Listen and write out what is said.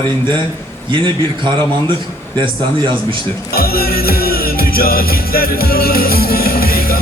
Tarihinde yeni bir kahramanlık destanı yazmıştır. Alırdı mücahitler.